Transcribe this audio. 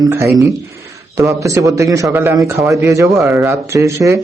খাইনি। তো ভাবতেছি প্রত্যেকদিন সকালে আমি খাওয়াই দিয়ে যাবো, আর রাত্রে এসে।